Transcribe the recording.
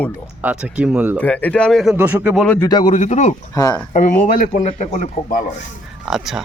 মূল্য। আচ্ছা, কি মূল্য? হ্যাঁ, এটা আমি এখন দর্শককে বলবো, দুইটা গরু যেটুকু আমি মোবাইলে কন্ট্যাক্টটা করলে খুব ভালো হয়। আচ্ছা।